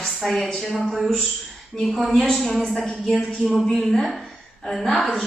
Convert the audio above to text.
Wstajecie, no to już niekoniecznie on jest taki giętki i mobilny, ale nawet